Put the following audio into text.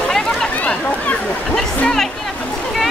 A nebo takhle. A drž se, lehni na to.